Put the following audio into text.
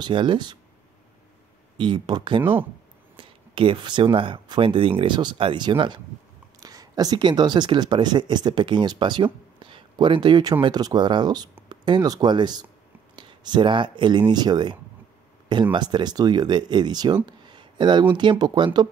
Sociales y, ¿por qué no?, que sea una fuente de ingresos adicional. Así que entonces, ¿qué les parece este pequeño espacio? 48 metros cuadrados, en los cuales será el inicio de el Master Studio de edición en algún tiempo. ¿Cuánto?